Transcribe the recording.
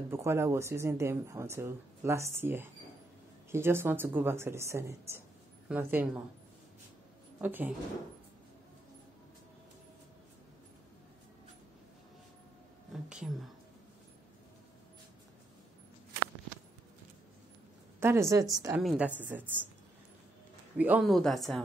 Bukola was using them until last year. He just wants to go back to the Senate. Nothing more. Okay. Okay, ma. That is it. I mean, that is it. We all know that.